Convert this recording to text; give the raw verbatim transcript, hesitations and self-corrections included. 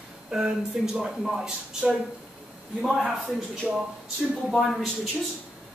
And things like mice. So you might have things which are simple binary switches.